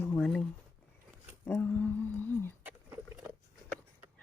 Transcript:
หัวหนึ่ง อ๋อ